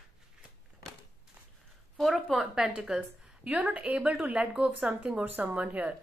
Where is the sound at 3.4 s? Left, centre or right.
Right.